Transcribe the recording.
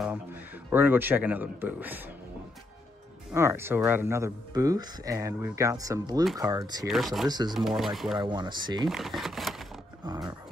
We're gonna go check another booth. All right, so we're at another booth and we've got some blue cards here. So this is more like what I want to see. All right.